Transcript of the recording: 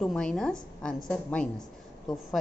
To minus, answer minus. તો.